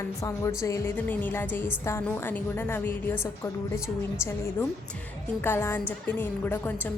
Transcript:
Confirm కూడా చేయలేదు. నేను ఇలా చేస్తాను అని కూడా నా వీడియోస్ ఒక్కటి కూడా చూపించలేదు. ఇంకా అలా అని చెప్పి నేను కూడా కొంచెం.